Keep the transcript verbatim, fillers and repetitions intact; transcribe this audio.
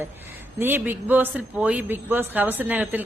നീ ബിഗ് ബോസിൽ പോയി ബിഗ് ബോസ് ഹൗസിനകത്തിൽ.